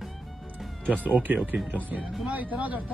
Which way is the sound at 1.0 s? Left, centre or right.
Right.